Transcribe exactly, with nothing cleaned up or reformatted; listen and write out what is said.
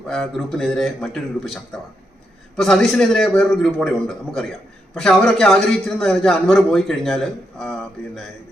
ഗ്രൂപ്പിനെതിരെ മറ്റൊരു ഗ്രൂപ്പ് ശക്തമാണ്. ഇപ്പോൾ സതീശനെതിരെ വേറൊരു ഗ്രൂപ്പ് കൂടെ ഉണ്ട്, നമുക്കറിയാം. പക്ഷെ അവരൊക്കെ ആഗ്രഹിച്ചിരുന്നത് വെച്ചാൽ അൻവർ പോയി കഴിഞ്ഞാൽ പിന്നെ.